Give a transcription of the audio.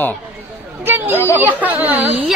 跟你一样，你一